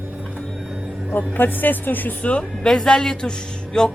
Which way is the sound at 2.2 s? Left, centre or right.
Left.